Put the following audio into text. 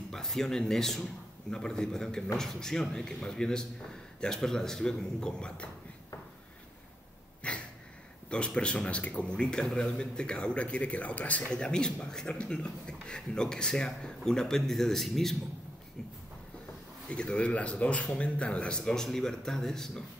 Participación en eso, una participación que no es fusión, que más bien es, Jaspers la describe como un combate. Dos personas que comunican realmente, cada una quiere que la otra sea ella misma, no que sea un apéndice de sí mismo. Y que entonces las dos fomentan las dos libertades, ¿no?